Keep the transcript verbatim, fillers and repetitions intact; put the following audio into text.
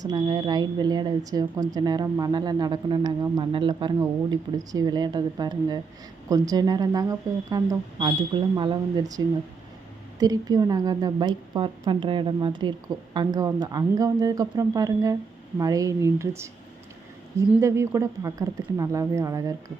சொன்னாங்க. ரைடு விளையாட வச்சு கொஞ்ச நேரம் மணலில் நடக்கணுன்னாங்க. மணலில் பாருங்கள் ஓடி பிடிச்சி விளையாடுறது பாருங்கள். கொஞ்ச நேரம் தாங்க போய் உக்காந்தோம், அதுக்குள்ளே மழை வந்துடுச்சுங்க. திருப்பியும் நாங்கள் அந்த பைக் பார்க் பண்ணுற இடம் மாதிரி இருக்கும், அங்கே வந்தோம். அங்கே வந்ததுக்கப்புறம் பாருங்கள் மழையே நின்றுச்சு. இந்த வியூ கூட பார்க்கறதுக்கு நல்லாவே அழகாக இருக்குது.